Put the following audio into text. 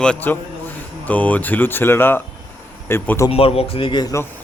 পাচ্ছ তো ঝিলুর ছেলেরা এই প্রথমবার বক্স নিয়ে গিয়েছিল।